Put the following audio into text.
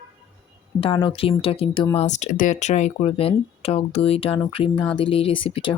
ডানো ক্রিমটা কিন্তু মাস্ট দেওয়ার ট্রাই করবেন। টক দই, ডানো ক্রিম না দিলে এই রেসিপিটা।